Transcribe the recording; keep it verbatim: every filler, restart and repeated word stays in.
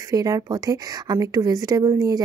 ফেরার পথে আমি একটু ভেজিটেবল নিয়ে।